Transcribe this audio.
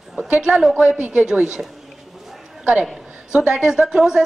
કેટલા લોકોએ પીકે જોઈ છે? Correct. So that is the closest.